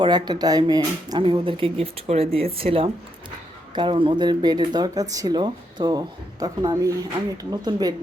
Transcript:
পরে একটা টাইমে আমি ওদেরকে গিফট করে দিয়েছিলাম, কারণ ওদের বেডের দরকার ছিল। তো তখন আমি একটা নতুন বেড।